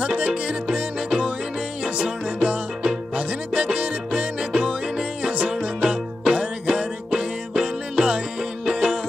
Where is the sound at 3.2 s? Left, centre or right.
Right.